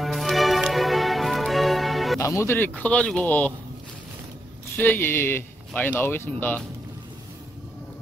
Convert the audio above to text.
나무들이 커가지고 수액이 많이 나오겠습니다.